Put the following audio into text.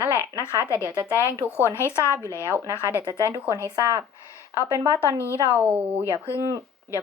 นั่นแหละนะคะ แต่เดี๋ยวจะแจ้งทุกคนให้ทราบอยู่แล้วนะคะ เดี๋ยวจะแจ้งทุกคนให้ทราบ เอาเป็นว่าตอนนี้เราอย่าเพิ่ง